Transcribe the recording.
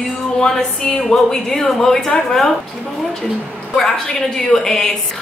You want to see what we do and what we talk about, keep on watching. We're actually gonna do a